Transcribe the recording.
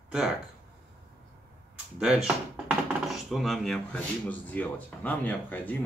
Так, дальше. Что нам необходимо сделать? Нам необходимо